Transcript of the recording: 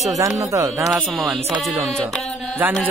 जान्न त डाँडासम्म भने सजिलो हुन्छ। जानिन्छ।